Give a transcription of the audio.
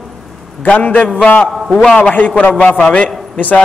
ގަންދެއްވާ ހުވާ ވަޙީ ކުރައްވާފަވޭ.